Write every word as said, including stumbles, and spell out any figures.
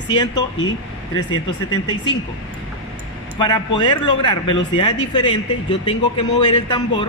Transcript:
trescientos y trescientos setenta y cinco. Para poder lograr velocidades diferentes, yo tengo que mover el tambor.